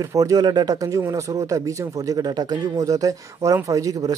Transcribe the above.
फिर 4G वाला data consume होना शुरू होता है, बीच में 4G का डाटा कंज्यूम हो जाता है और हम 5G के भरोसे।